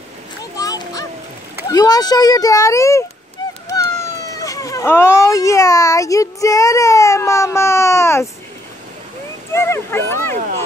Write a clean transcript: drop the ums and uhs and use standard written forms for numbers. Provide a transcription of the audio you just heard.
You want to show your daddy? Oh yeah, you did it, mamas. You did it. High five.